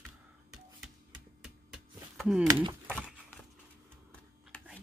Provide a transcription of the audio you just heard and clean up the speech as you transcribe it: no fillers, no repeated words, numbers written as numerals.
I